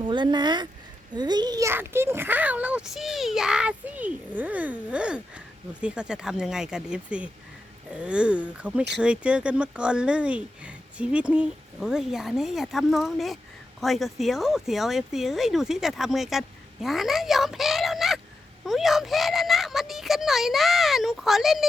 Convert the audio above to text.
หนูแล้วนะเอ้ยอยากกินข้าวแล้วสิอย่าสิเออเออดูสิเขาจะทำยังไงกัน FC เออเขาไม่เคยเจอกันมาก่อนเลย ชีวิตนี้เอ้ยอย่าเน่อย่าทำน้องเน่คอยก็เสียวเสียว FC เอ้ยดูสิจะทำไงกันอย่านะยอมแพ้แล้วนะหนูยอมแพ้แล้วนะมาดีกันหน่อยนะหนูขอเล่นใน